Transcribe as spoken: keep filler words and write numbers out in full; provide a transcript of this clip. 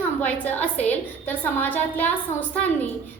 थांबवायचं असेल तर समाजातल्या संस्थांनी.